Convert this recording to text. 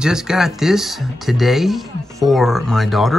Just got this today for my daughter.